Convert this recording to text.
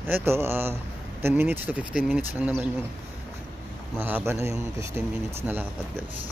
Eto, 10 minutes to 15 minutes lang naman yung mahaba na yung 15 minutes na lakad, guys.